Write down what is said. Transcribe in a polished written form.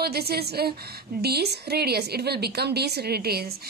This is D's radius. It will become D's radius.